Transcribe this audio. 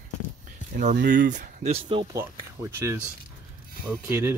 and remove this fill plug, which is located